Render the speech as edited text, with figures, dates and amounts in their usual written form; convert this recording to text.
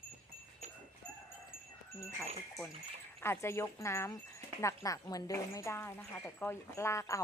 นี่ค่ะทุกคนอาจจะยกน้ำหนักๆเหมือนเดิมไม่ได้นะคะ แต่ก็ลากเอา